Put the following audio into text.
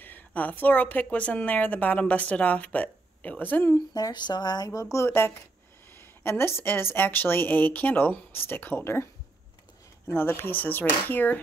Floral pick was in there. The bottom busted off, but it was in there, so I will glue it back. And this is actually a candlestick holder. Another piece is right here.